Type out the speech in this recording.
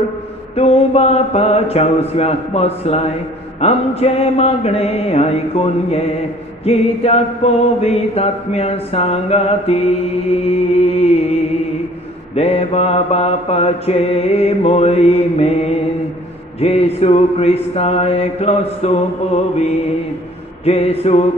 तूं बापाच्या उजव्याक बसलाय, आमचे मागणे आयकून घे, कित्याक पवित्र आत्म्या सांगाती देवा बापाचे मोहिमेन जेसू क्रिस्ता एकलोच तूं पवित्र, जेसू.